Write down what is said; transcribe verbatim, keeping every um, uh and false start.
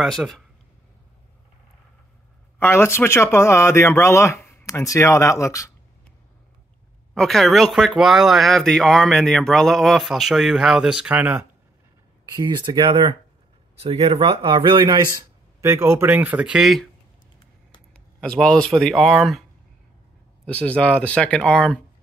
Impressive. All right, let's switch up uh, the umbrella and see how that looks. Okay, real quick, while I have the arm and the umbrella off, I'll show you how this kind of keys together. So you get a, a really nice big opening for the key, as well as for the arm. This is uh, the second arm.